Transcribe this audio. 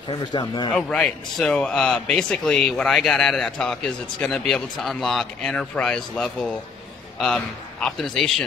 Camera's down there. Oh, right. So basically what I got out of that talk is it's going to be able to unlock enterprise-level optimization.